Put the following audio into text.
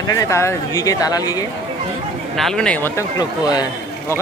అంటే గీకే తాళాలు గీకే నాలుగు ఉన్నాయి మొత్తం. ఒక.